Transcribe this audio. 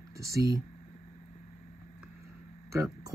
to see. Got